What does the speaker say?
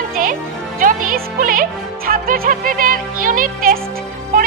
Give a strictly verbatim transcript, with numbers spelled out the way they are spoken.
যে যদি স্কুলে ছাত্রছাত্রীদের ইউনিট টেস্ট।